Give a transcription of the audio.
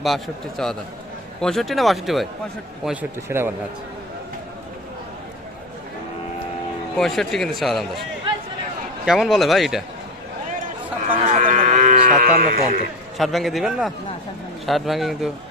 62 চাওয়া দাম। 65 না 62 ভাই? 65 সেটা বলেন। আচ্ছা, 65 কিন্তু চাওয়া দাম দর্শক। কেমন বলে ভাই এটা? 57 পর্যন্ত। 60 ভেঙে দিবেন না? 60 ভেঙে কিন্তু।